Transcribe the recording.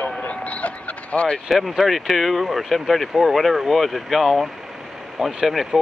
All right, 732 or 734, whatever it was, is gone. 174.